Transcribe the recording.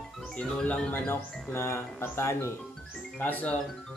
Tinulang manok na patani. Kaso,